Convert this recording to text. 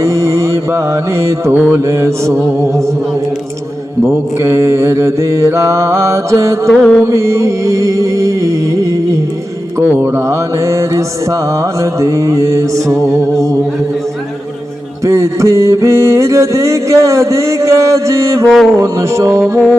বাণী তুলেছো। বুকের দিরাজ তুমি কোরআনের স্থান দিয়েছো। পৃথিবীর দিকে দিকে জীবন।